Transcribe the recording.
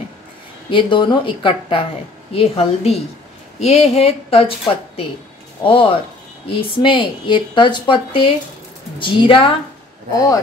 ये दोनों इकट्ठा है। ये हल्दी, ये है तेज पत्ते, और इसमें ये तेज पत्ते, जीरा और।